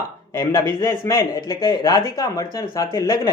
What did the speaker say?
એમના બિઝનેસમેન એટલે કે રાધિકા મર્ચન્ટ સાથે લગ્ન.